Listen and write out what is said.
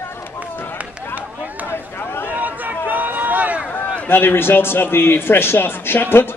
Now the results of the Fresh Soft shot put.